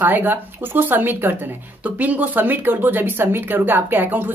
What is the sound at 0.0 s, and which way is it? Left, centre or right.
Speech, right.